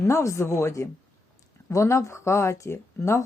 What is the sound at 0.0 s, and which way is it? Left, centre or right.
Speech, left.